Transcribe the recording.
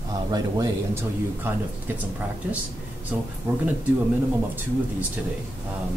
right away until you kind of get some practice. So we're going to do a minimum of 2 of these today.